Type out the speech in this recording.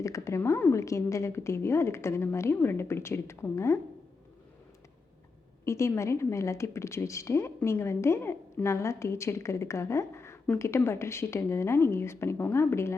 அதுக்கப்புறமா உங்களுக்கு எந்த அளவுக்கு தேவையோ அதுக்கு தகுந்த மாதிரி உருண்டை பிடிச்சி எடுத்துக்கோங்க. இதே மாதிரி நம்ம எல்லாத்தையும் பிடிச்சி வச்சுட்டு நீங்கள் வந்து நல்லா தேய்ச்சி எடுக்கிறதுக்காக உங்கள்கிட்ட பட்டர் ஷீட் இருந்ததுன்னா நீங்கள் யூஸ் பண்ணிக்கோங்க. அப்படி இல்லை.